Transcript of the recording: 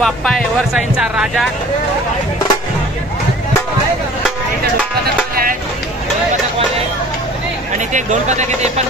बाप्पा एव्हरसाईनचा राजा. इथे ढोल पथकवाले आहेत, ढोल पथकवाले आणि ते एक ढोल पथक आहे, ते पण.